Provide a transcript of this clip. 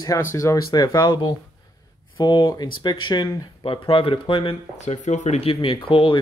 This house is obviously available for inspection by private appointment, so feel free to give me a call.